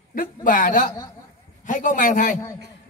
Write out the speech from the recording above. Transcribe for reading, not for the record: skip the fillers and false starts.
Đức bà đó hay có mang thai.